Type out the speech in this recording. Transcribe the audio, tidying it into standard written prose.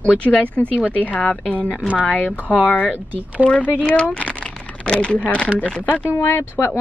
Which you guys can see what they have in my car decor video. But I do have some disinfecting wipes, wet